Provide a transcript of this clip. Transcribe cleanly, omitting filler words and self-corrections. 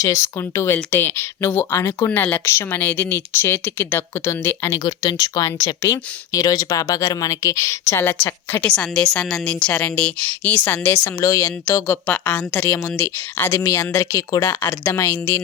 చేసుకుంటూ వెళ్తే నువ్వు అనుకున్న లక్ష్యం అనేది నీ చేతికి దక్కుతుంది అని గుర్తుంచుకో అని చెప్పి ఈరోజు బాబాగారు మనకి చాలా చక్కటి సందేశాన్ని అందించారండి. ఈ సందేశంలో ఎంతో గొప్ప ఆంతర్యం ఉంది. అది మీ అందరికీ కూడా అర్థమైంది.